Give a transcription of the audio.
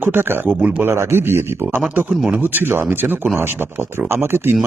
টাকা কবুল বলার আগে দিয়ে দিব। আমার তখন মনে হচ্ছিল আমি যেন কোনো আসবাবপত্র। আমাকে 3 মাস।